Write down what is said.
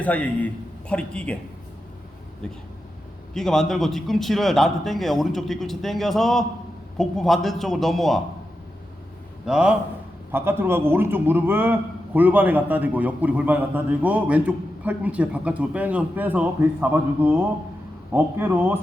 사이에 이 팔이 끼게 이렇게 끼게 만들고 뒤꿈치를 나한테 당겨요. 오른쪽 뒤꿈치 당겨서 복부 반대쪽으로 넘어와. 자, 바깥으로 가고 오른쪽 무릎을 골반에 갖다 대고 옆구리 골반에 갖다 대고 왼쪽 팔꿈치에 바깥쪽으로 빼서 베이스 잡아주고 어깨로.